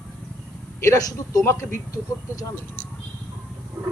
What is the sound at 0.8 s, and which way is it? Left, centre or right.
Speech, left.